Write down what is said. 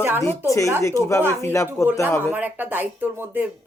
দিচ্ছেই যে কিভাবে fill up করতে হবে। আমার একটা দায়িত্বর মধ্যে।